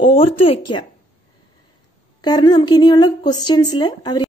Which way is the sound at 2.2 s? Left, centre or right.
Centre.